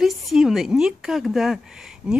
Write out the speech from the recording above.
Агрессивный, никогда.